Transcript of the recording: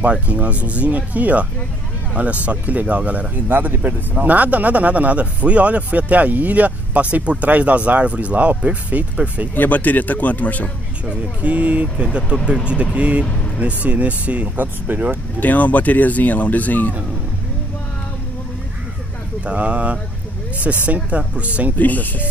Barquinho azulzinho aqui, ó. Olha só que legal, galera. E nada de perder sinal? Nada, nada, nada, nada. Fui, olha, fui até a ilha, passei por trás das árvores lá, ó. Perfeito, perfeito. E a bateria tá quanto, Marcelo? Deixa eu ver aqui, que eu ainda tô perdido aqui nesse... No canto superior. Tem uma bateriazinha lá, um desenho. Tá 60% ainda.